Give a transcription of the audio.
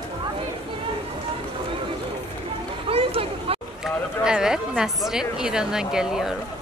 Evet, Nesrin İran'a geliyorum.